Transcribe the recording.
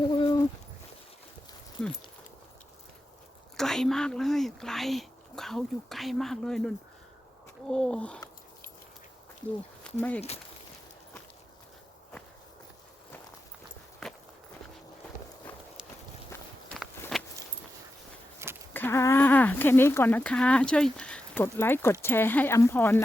ไกลมากเลย ไกลภูเขาอยู่ไกลมากเลยนุ่น โอ้ ดูเมฆ ค่ะ แค่นี้ก่อนนะคะ ช่วยกดไลค์กดแชร์ให้อัมพร